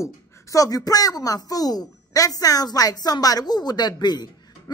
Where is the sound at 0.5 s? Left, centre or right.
Left.